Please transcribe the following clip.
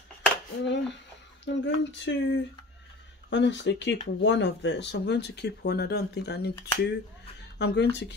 I'm going to honestly keep one of this. I'm going to keep one. I don't think I need two. I'm going to